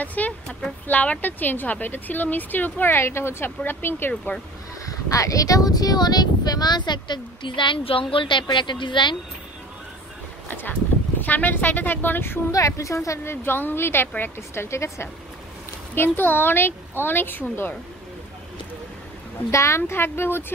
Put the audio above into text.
আছে, আপনার ফ্লাওয়ারটা চেঞ্জ হবে। এটা ছিল মিষ্টির উপর আর এটা হচ্ছে আপনারা পিঙ্কের উপর। আর এটা হচ্ছে অনেক ফেমাস একটা ডিজাইন, জঙ্গল টাইপের একটা ডিজাইন। আচ্ছা, সামনের সাইডে থাকবে অনেক সুন্দর, আর পিছনের সাইডে জঙ্গলি টাইপের একটা স্টাইল, ঠিক আছে? কিন্তু অনেক অনেক সুন্দর। দাম থাকবে হচ্ছে।